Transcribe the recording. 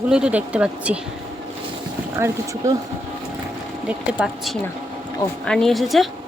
এগুলোই তো দেখতে পাচ্ছি, আর কিছু তো দেখতে পাচ্ছি না। ও, আর নিয়ে এসেছে।